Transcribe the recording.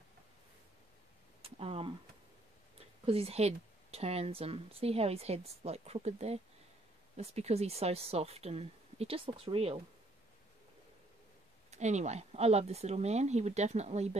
Because his head turns, and see how his head's like crooked there? That's because he's so soft and it just looks real. Anyway, I love this little man. He would definitely